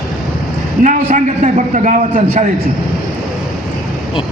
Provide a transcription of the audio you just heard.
नाव सांगत नाही, फक्त गावाचं आणि शाळेचं.